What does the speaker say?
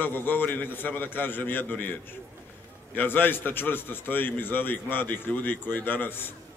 Mnogo govorim, nego samo da kažem jednu riječ. Ja zaista čvrsto stojim iza ovih mladih ljudi koji danas